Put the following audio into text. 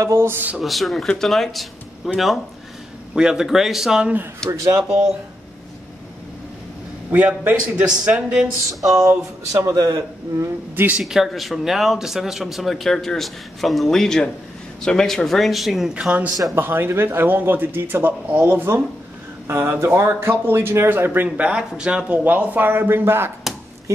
Levels of a certain kryptonite, we know. We have the Grey Sun, for example. We have basically descendants of some of the DC characters from now, descendants from some of the characters from the Legion. So it makes for a very interesting concept behind it. I won't go into detail about all of them. There are a couple Legionnaires I bring back. For example, Wildfire I bring back.